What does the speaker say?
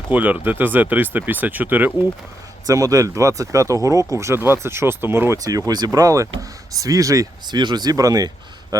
Колір ДТЗ 354U. Це модель 25-го року, вже в 26-му році його зібрали. Свіжий, свіжо зібраний.